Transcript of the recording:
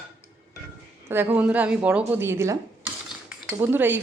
তো দেখো বন্ধুরা, আমি বরফও দিয়ে দিলাম। তো বন্ধুরা, এই